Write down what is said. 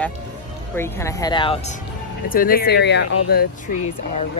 Where you kind of head out. And so in this area, all the trees are